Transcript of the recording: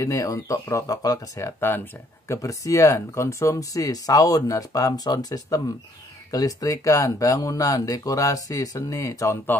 Ini untuk protokol kesehatan misalnya. Kebersihan, konsumsi, sound, harus paham sound system, kelistrikan, bangunan, dekorasi, seni, contoh.